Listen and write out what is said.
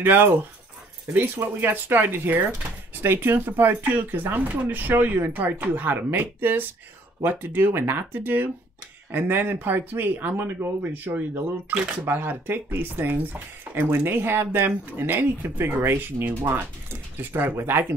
Know at least what we got started here. Stay tuned for part two, because I'm going to show you in part two how to make this, what to do and not to do. And then in part three, I'm going to go over and show you the little tricks about how to take these things, and when they have them in any configuration you want to start with, I can